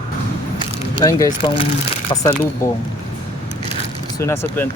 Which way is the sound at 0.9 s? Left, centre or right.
Centre.